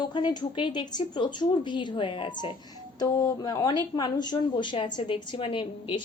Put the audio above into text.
ওখানে ঢুকেই দেখছি প্রচুর ভিড় হয়ে গেছে। তো অনেক মানুষজন বসে আছে দেখছি, মানে।